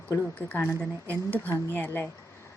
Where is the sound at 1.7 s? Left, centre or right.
Left.